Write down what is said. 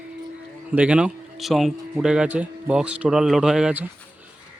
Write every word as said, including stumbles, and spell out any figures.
দেখে নাও, চং উঠে গেছে, box total load হয়ে গেছে।